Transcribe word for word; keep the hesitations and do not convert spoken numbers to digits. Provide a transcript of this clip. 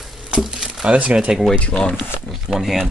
Oh, this is gonna take way too long with one hand.